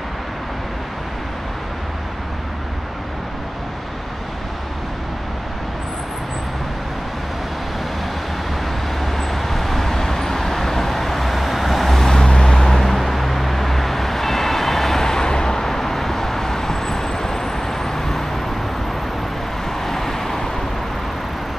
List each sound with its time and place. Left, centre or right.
9.0 s vehicle: centre
12.1 s vehicle: left
12.6 s vehicle: centre
19.8 s vehicle: centre